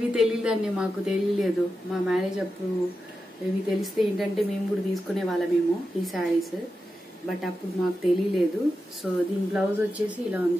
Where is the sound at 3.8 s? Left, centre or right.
Centre.